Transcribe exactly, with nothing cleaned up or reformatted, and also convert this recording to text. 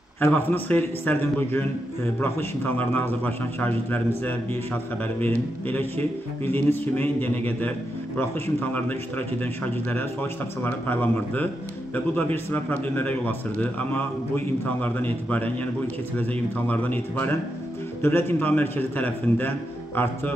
Hər vaxtınız xeyir. İstərdim bu gün e, buraxılış imtahanlarına hazırlaşan şagirdlərimizə bir şad xəbəri verim. Belə ki, bildiyiniz kimi indiyənə qədər buraxılış imtahanlarında iştirak edən şagirdlərə sual kitabçaları paylanmırdı və bu da bir sıra problemlərə yol açırdı. Amma bu imtahanlardan etibarən, yəni bu il keçiriləcək imtahanlardan etibarən Dövlət İmtahan Mərkəzi tərəfindən artıq